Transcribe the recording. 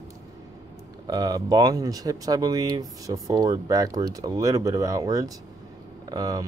Ball hinge hips, I believe, so forward, backwards, a little bit of outwards.